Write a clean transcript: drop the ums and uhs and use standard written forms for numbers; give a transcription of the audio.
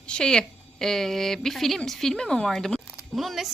Şeyi bir filmi mi vardı? Bunun nesi?